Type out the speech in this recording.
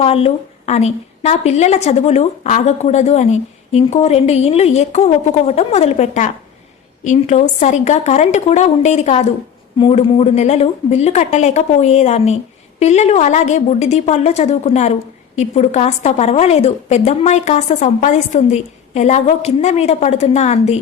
వాళ్ళు అని, నా పిల్లల చదువులు ఆగకూడదు అని ఇంకో 2 ఇండ్లు ఎక్కువ ఒప్పుకోవటం మొదలుపెట్టా. ఇంట్లో సరిగ్గా కరెంటు కూడా ఉండేది కాదు. 3 నెలలు బిల్లు కట్టలేకపోయేదాన్ని. పిల్లలు అలాగే బుడ్డి దీపాల్లో చదువుకున్నారు. ఇప్పుడు కాస్త పర్వాలేదు, పెద్దమ్మాయి కాస్త సంపాదిస్తుంది, ఎలాగో కింద మీద పడుతున్నా అంది.